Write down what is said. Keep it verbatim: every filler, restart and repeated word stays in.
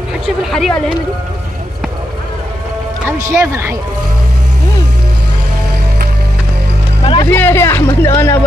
حد شايف الحريقه اللي هنا دي؟ أنا مش شايف الحقيقة. في إيه يا أحمد؟ أنا.